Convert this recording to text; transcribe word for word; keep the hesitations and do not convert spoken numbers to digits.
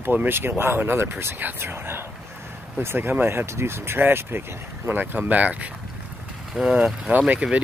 In Michigan, wow, another person got thrown out. Looks like I might have to do some trash picking when I come back. Uh, I'll make a video.